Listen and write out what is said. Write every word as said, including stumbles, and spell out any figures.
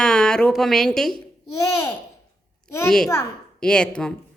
రూపం ఏంటి? ఏ. ఏ. ఏత్వం. ఏత్వం.